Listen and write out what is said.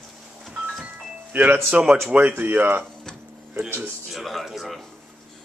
Yeah, that's so much weight. The it just Yeah, the Hydra.